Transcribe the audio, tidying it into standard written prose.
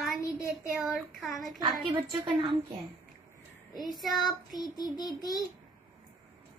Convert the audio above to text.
पानी देते और खाना खिलाते। आपके बच्चों का नाम क्या है? ऋषभ, प्रीति दीदी।